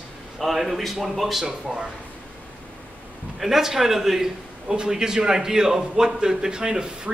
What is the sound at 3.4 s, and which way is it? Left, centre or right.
A man's voice, centre.